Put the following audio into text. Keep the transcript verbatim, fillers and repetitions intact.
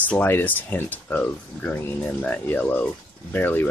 Slightest hint of green in that yellow, barely.